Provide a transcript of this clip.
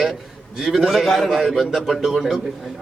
ജീവിതശൈലിയുമായി ബന്ധപ്പെട്ടുകൊണ്ടും.